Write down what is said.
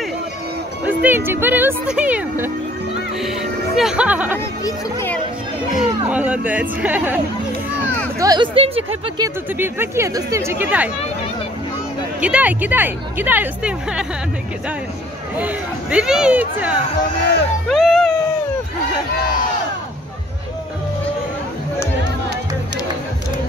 Устимчик, бери, Устим. Все. Дві цукерочки. Молодець. То Устимчик, хай пакету тобі, пакет, Устимчик, кидай. Кидай, кидай, кидай, Устим. Не кидай. Дивіться.